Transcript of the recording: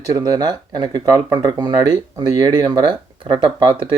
பிடிச்சிருந்ததுன்னா எனக்கு கால் பண்ணுறதுக்கு முன்னாடி அந்த ஏடி நம்பரை கரெக்டாக பார்த்துட்டு.